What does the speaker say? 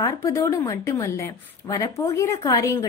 பார்ப்பதோடு மட்டுமல்ல, வரப்போகிற காரியங்கள்.